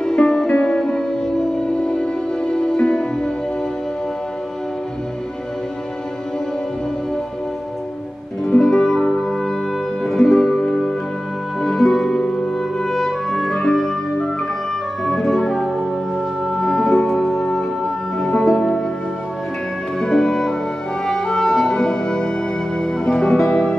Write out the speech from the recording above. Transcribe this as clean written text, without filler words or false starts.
(no speech)